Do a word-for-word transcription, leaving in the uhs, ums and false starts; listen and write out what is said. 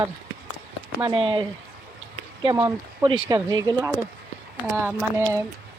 মানে কেমন পরিষ্কার হয়ে গেল আলো, মানে।